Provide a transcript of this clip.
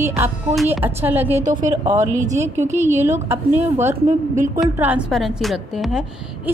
आपको ये अच्छा लगे तो फिर और लीजिए, क्योंकि ये लोग अपने वर्क में बिल्कुल ट्रांसपेरेंसी रखते हैं।